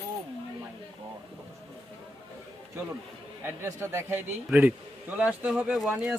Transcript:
ও মাই god, চলুন অ্যাড্রেসটা দেখাই দিই। রেডি। চলে আসতে হবে ওয়ানিয়া।